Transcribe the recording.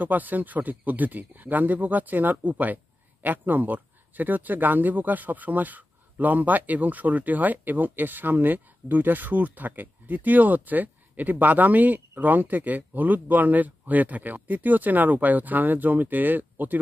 100% সঠিক পদ্ধতি। গান্ধী পোকা চেনার উপায় ১ নম্বর, সেটি হচ্ছে গান্ধী পোকা সবসময় লম্বা এবং সরুটি হয় এবং এর সামনে দুইটা সুর থাকে। দ্বিতীয় হচ্ছে এটি বাদামি রং থেকে হলুদ বর্ণের হয়ে থাকে। তৃতীয় চেনার উপায় হচ্ছে ধানের জমিতে অতিরিক্ত।